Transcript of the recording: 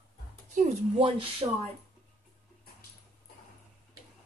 He was one shot.